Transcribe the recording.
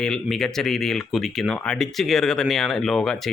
മികച്ച രീതിയിൽ കുതിക്കുന്നു. അടിച്ചു കയറുക തന്നെയാണ് ലോക.